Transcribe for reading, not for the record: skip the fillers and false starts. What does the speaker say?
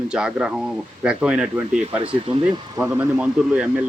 నుంచి ఆగ్రహం వ్యక్తమైనటువంటి పరిస్థితి ఉంది. కొంతమంది మంత్రులు, ఎమ్మెల్యే.